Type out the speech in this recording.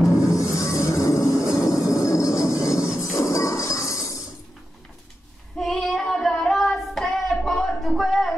Y agarraste por tu cuello.